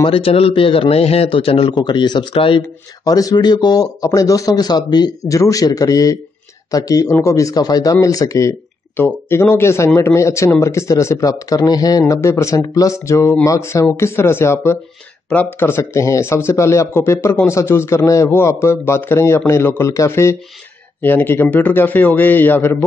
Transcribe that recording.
हमारे चैनल पे अगर नए हैं तो चैनल को करिए सब्सक्राइब और इस वीडियो को अपने दोस्तों के साथ भी ज़रूर शेयर करिए ताकि उनको भी इसका फ़ायदा मिल सके। तो इग्नू के असाइनमेंट में अच्छे नंबर किस तरह से प्राप्त करने हैं, 90% प्लस जो मार्क्स हैं वो किस तरह से आप प्राप्त कर सकते हैं। सबसे पहले आपको पेपर कौन सा चूज़ करना है वो आप बात करेंगे अपने लोकल कैफ़े यानी कि कंप्यूटर कैफ़े हो गए या फिर।